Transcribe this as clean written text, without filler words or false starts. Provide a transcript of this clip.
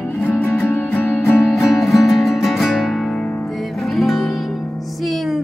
Te vi sin.